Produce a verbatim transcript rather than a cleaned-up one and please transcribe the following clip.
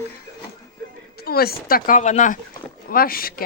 Ось така вона важка.